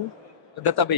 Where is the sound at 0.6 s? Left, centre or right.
Left.